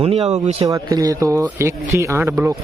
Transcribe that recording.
ઘઉંની આવક વિશે વાત કરીએ તો 1થી 8 બ્લોક.